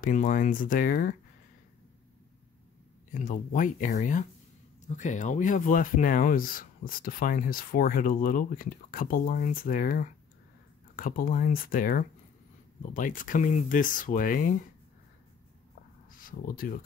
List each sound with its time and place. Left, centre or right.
0.0 s speech: left
3.2 s speech: left
16.1 s speech: left